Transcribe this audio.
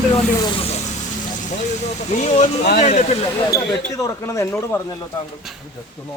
നീ ഒന്നും ചെയ്തിട്ടില്ല. പെട്ടി തുറക്കണമെന്ന് എന്നോട് പറഞ്ഞല്ലോ താങ്കൾ.